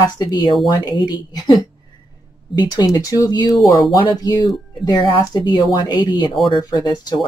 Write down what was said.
Has to be a 180 between the two of you or one of you. There has to be a 180 in order for this to work.